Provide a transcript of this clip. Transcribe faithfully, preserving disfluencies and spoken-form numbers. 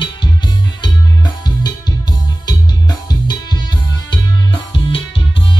(no speech)